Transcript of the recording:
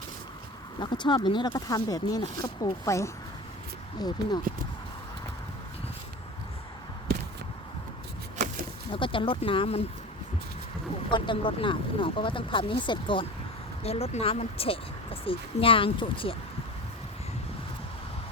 เราก็ชอบแบบนี้เราก็ทำแบบนี้แหละก็ปลูกไป เออพี่น้อง แล้วก็จะรดน้ำมัน ปลูกก่อนจังรดน้ำพี่น้องเพราะว่าต้องทำนี้ให้เสร็จก่อนเดี๋ยวรดน้ำมันแฉะก็สิยางโฉะเฉะ